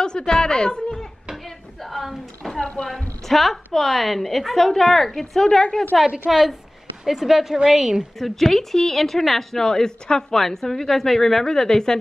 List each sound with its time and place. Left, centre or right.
0.2 s a woman's voice: centre
1.3 s a sound: centre
2.8 s a woman's voice: centre
6.0 s a woman's voice: centre
7.1 s a woman's voice: centre
8.2 s a woman's voice: centre